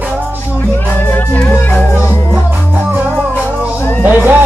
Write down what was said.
Hey guys.